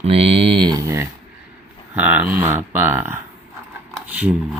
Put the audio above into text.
นี่ไง หางหมาป่า ชิม